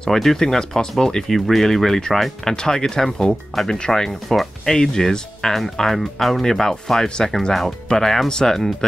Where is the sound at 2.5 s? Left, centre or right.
Centre.